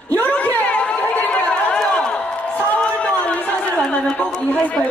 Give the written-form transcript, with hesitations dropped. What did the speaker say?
요렇게 해드릴 거예요. 알았죠? 4월 동안 이 선수를 만나면 꼭 이 하이파이브.